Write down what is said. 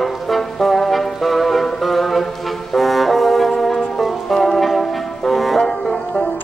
(no speech)